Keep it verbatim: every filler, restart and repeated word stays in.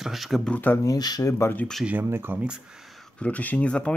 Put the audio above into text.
Troszeczkę brutalniejszy, bardziej przyziemny komiks, który oczywiście nie zapomina.